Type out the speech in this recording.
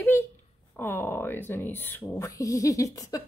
Oh, isn't he sweet?